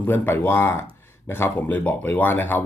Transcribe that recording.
พื่อนๆไปว่านะครับผมเลยบอกไปว่านะครับ